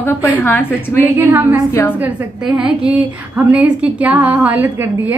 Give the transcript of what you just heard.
पर हाँ सच में, लेकिन हम महसूस कर सकते हैं कि हमने इसकी क्या हालत कर दी है।